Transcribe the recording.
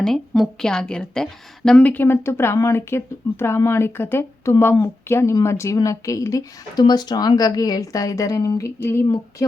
ಮುಖ್ಯ ಆಗಿರುತ್ತೆ. ನಂಬಿಕೆ ಮತ್ತು ಪ್ರಾಮಾಣಿಕತೆ ತುಂಬ ಮುಖ್ಯ ನಿಮ್ಮ ಜೀವನಕ್ಕೆ. ಇಲ್ಲಿ ತುಂಬ ಸ್ಟ್ರಾಂಗ್ ಆಗಿ ಹೇಳ್ತಾ ಇದ್ದಾರೆ ನಿಮಗೆ ಇಲ್ಲಿ ಮುಖ್ಯ.